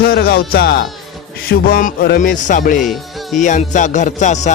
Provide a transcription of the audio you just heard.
गावचा शुभम रमेश साबळे यांचा घरचा.